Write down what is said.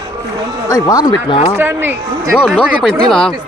వారం పెట్టినా కష్టాన్ని లోక పైన తీనా.